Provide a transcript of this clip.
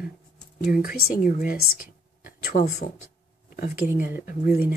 You're increasing your risk 12-fold of getting a really